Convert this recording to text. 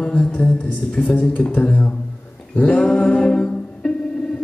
La tête, et c'est plus facile que tout à l'heure. La.